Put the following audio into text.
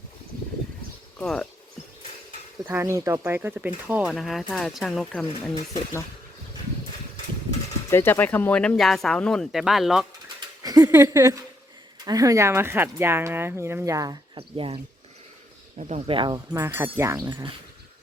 ก็ สถานีต่อไปก็จะเป็นท่อนะคะ ถ้าช่างนกทำอันนี้เสร็จเนาะ เดี๋ยวจะไปขโมยน้ำยาสาวนุ่น แต่บ้านล็อก เอาน้ำยามาขัดยางนะ มีน้ำยาขัดยาง เราต้องไปเอามาขัดยางนะคะ